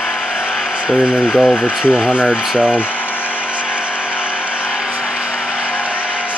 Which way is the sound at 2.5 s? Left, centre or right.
Right.